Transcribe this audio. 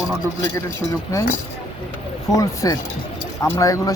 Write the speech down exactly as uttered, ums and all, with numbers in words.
কোনো ডুপ্লিকেটের সুযোগ নেই, ফুল সেট। আমরা এগুলো।